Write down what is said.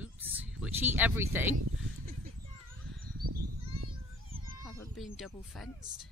Which eat everything. Haven't been double fenced.